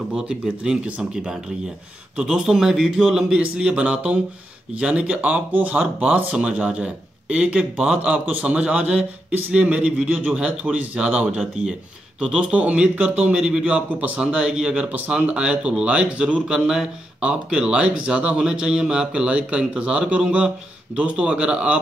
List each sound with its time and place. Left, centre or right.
0.1 s a man's voice: right
13.8 s a man's voice: right; by 14.9 s centre
14.9 s speech: right
16.5 s speech: centre